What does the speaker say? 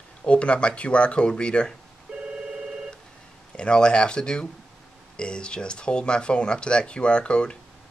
Open up my QR code reader, and all I have to do is just hold my phone up to that QR code.